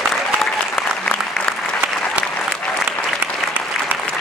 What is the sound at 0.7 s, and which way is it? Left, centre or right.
Applause, centre.